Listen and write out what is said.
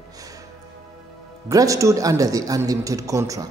Gratitude under the unlimited contract.